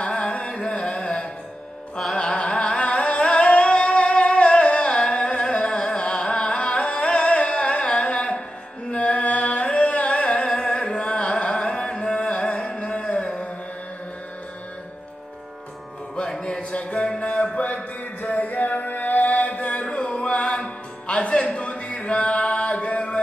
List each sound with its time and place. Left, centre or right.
0.0 s music: left
2.1 s singing: left
8.9 s music: left
16.4 s a sound: left
17.2 s music: left